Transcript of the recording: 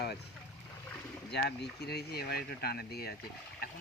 আছে, যা বিক্রি হয়েছে এবার একটু টানের দিকে যাচ্ছে এখন।